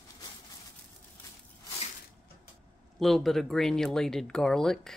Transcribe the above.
A little bit of granulated garlic.